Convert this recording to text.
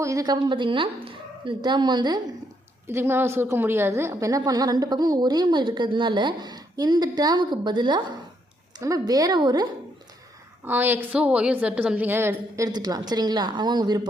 இதுக்கப்புறம் பார்த்திங்கன்னா இந்த டேர்ம் வந்து இதுக்கு மேலே சுருக்க முடியாது. அப்போ என்ன பண்ணலாம்? ரெண்டு பக்கமும் ஒரே மாதிரி இருக்கிறதுனால இந்த டேர்முக்கு பதிலாக நம்ம வேறு ஒரு எக்ஸோ ஒய்யோ ஜெட்டோ சம்திங் எடுத்துக்கலாம், சரிங்களா? அவங்கவுங்க விருப்பம்.